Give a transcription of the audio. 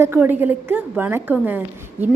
கோடிகளுக்கு வணக்கங்க.